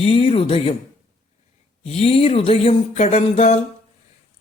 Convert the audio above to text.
ஈருதயம் ஈருதயம் கடந்தால்.